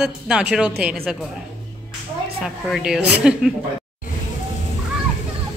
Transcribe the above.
Não, tirou o tênis agora. Sabe por Deus.